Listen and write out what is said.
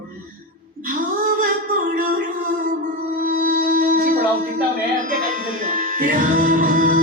ಭಾವ ಕೊಡೋ ರಾಮ. ತಿಂತಾವನೆ, ಅದಕ್ಕೆ ಕಾಯ್ತಿದ್ದೆ ನೀನು. ರಾಮ.